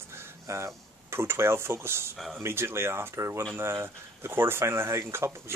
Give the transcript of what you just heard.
Pro 12 focus immediately after winning the quarter-final of the Heineken Cup. It was